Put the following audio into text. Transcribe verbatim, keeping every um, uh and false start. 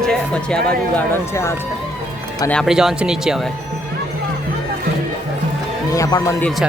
છે. પછી આ બાજુ ગાર્ડન છે, આ છે, અને આપણે જવાનું છે નીચે હવે. અહીંયા પણ મંદિર છે.